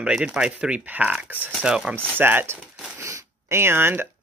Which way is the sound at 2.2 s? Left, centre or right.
Right.